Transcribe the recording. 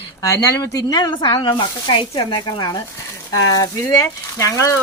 എന്നാലും തിന്നാനുള്ള സാധനങ്ങൾ മക്കൾക്ക് അയച്ചു തന്നേക്കുന്നതാണ്. പിന്നെ ഞങ്ങൾ.